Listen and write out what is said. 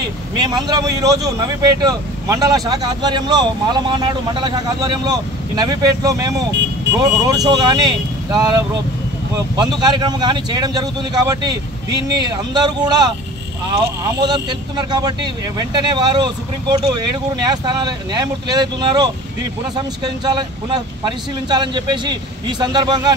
మేమందరము ఈరోజు నవీపేట మండల శాఖ ఆధ్వర్యంలో, మాలమహానాడు మండల శాఖ ఆధ్వర్యంలో ఈ నవీపేటలో మేము రోడ్ షో కానీ బంధు కార్యక్రమం కానీ చేయడం జరుగుతుంది. కాబట్టి దీన్ని అందరూ కూడా ఆమోదం తెలుపుతున్నారు. కాబట్టి వెంటనే వారు సుప్రీంకోర్టు 7 న్యాయమూర్తులు ఏదైతే ఉన్నారో దీన్ని పునః పరిశీలించాలని చెప్పేసి ఈ సందర్భంగా.